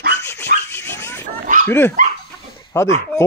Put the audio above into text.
Yürü. Hadi.